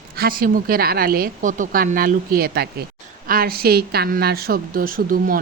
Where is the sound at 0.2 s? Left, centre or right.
Right.